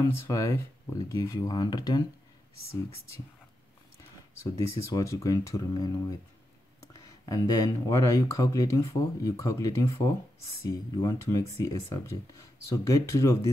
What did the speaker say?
Times 5 will give you 160. So this is what you're going to remain with. And then what are you calculating for? You're calculating for C. You want to make C a subject. So get rid of this.